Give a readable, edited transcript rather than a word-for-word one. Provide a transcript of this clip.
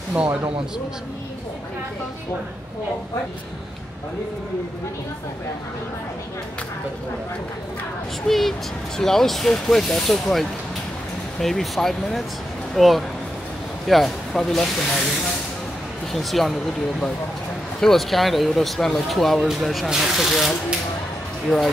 No, I don't want spicy. Sweet. See, that was so quick. That took like maybe 5 minutes. Well, yeah, probably less than that. You can see on the video, but if it was Canada, you would have spent like 2 hours there trying to figure out your ID.